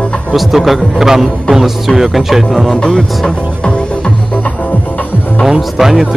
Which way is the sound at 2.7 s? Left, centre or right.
Centre.